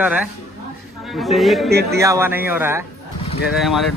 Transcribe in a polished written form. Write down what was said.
है, उसे एक टेक दिया हुआ नहीं हो रहा है। ये रहे हमारे।